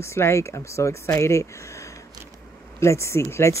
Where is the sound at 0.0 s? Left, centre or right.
Left.